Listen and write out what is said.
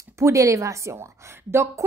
Poud elevasyon an. Donk.